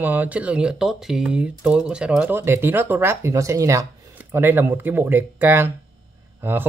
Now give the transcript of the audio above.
Mà chất lượng nhựa tốt thì tôi cũng sẽ nói là tốt. Để tí nữa tôi ráp thì nó sẽ như nào. Còn đây là một cái bộ đề can. Không.